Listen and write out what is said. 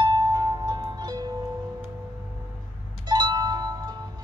(no speech)